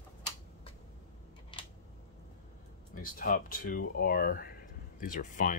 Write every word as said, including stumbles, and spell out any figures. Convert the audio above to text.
These top two are, these are fine.